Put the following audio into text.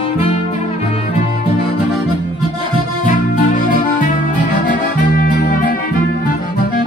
(no speech)